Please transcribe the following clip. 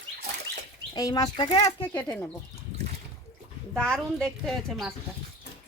এই মাছটাকে আজকে কেটে নেব। দারুণ দেখতে হয়েছে মাছটা।